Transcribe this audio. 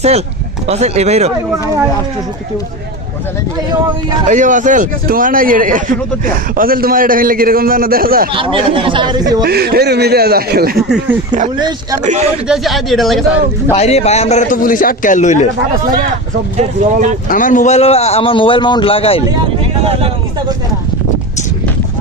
ওয়াসেল, ওয়াসেল, এই ভাই, এই যে ওয়াসেল, তোমার না ওয়াসেল, তোমার এটা ফেললে কিরকম জানো দেখা যায়? এরকমই দেখা যায়। বাইরে ভাই, আমরা তো পুলিশ আটকায় লইলে। আমার মোবাইল মাউন্ট লাগাইল।